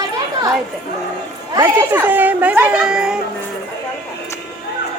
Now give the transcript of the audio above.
Bye bye చెప్పేసే, bye bye.